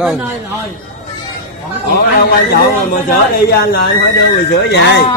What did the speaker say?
Ủa đâu quan trọng mà sữa đi anh là anh phải đưa người sữa về.